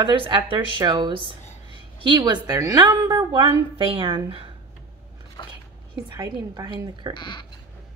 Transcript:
Brothers at their shows. He was their number one fan. Okay, he's hiding behind the curtain.